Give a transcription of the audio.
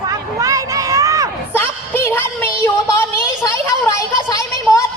ทรัพย์ที่ท่านมีอยู่ตอนนี้ใช้เท่าไหร่ก็ใช้ไม่หมด